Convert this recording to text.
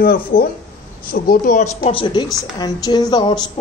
Your phone. So go to hotspot settings and change the hotspot.